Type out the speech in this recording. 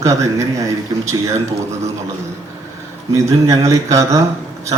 അതെങ്ങനെയായിരിക്കും ചെയ്യാൻ പോകുന്നത് എന്നുള്ളത് മിഥുൻ ഞങ്ങൾ ഈ കഥ.